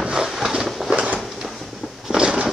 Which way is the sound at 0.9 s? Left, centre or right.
Right.